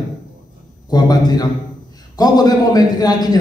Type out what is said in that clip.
Kwambatĩra. Koguo the moment ĩrakinya.